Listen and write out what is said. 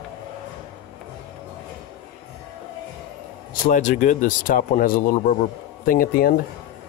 Slides are good. This top one has a little rubber thing at the end.